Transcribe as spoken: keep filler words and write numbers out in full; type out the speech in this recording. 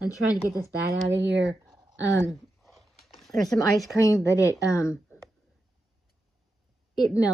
I'm trying to get this bat out of here. Um, there's some ice cream, but it, um, it melted.